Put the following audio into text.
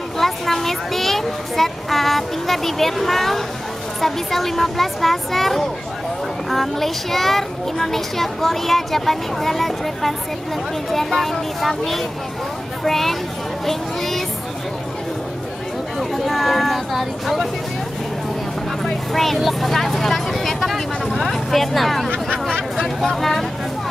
Kelas 6 SD, saya tinggal di Vietnam. Saya bisa 15 bahasa, Malaysia, Indonesia, Korea, Japanese, Thailand, Japan, Philippines, China, Hindi, Tamil, French, English, dengan French. Vietnam gimana? Vietnam. Vietnam.